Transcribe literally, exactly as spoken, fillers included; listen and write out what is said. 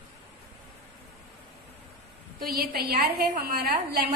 तो ये तैयार है हमारा लेमन।